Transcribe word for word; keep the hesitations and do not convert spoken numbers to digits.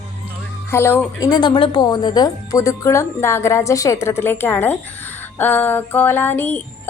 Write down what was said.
Hello, ഇന്ന് നമ്മൾ പോകുന്നത് പുതുക്കുളം നാഗരാജ ക്ഷേത്രത്തിലേക്കാണ്. ആ, കോലാനി.